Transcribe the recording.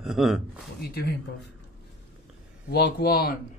What are you doing, bruv? Wagwan.